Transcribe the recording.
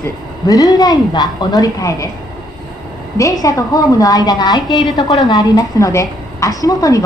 ブルーラインはお乗り換えです。電車とホームの間が空いているところがありますので、足元に。